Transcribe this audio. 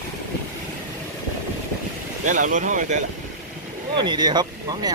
เดี๋ยวเรารถเข้าไปเจอละ โอ้นี่ดีครับของแน